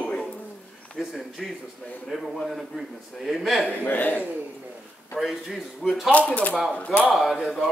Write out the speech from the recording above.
It's in Jesus' name, and everyone in agreement say amen. Amen. Praise Jesus. We're talking about God has